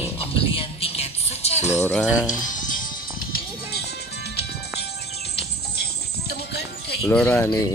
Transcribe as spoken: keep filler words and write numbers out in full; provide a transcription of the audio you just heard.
Pembelian tiket secara Flora. Temukan Flora nih.